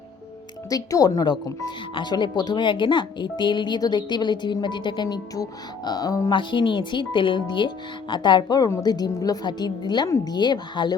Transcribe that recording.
তো একটু অন্যরকম। আসলে প্রথমে আগে না এই তেল দিয়ে তো দেখতেই পেলে টিফিন বাটিটাকে আমি একটু মাখিয়ে নিয়েছি তেল দিয়ে, আর তারপর ওর মধ্যে ডিমগুলো ফাটিয়ে দিলাম, দিয়ে ভালো।